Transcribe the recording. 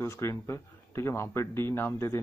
Screen पर, ठीक है। वहाँ पर डी नाम दे देना।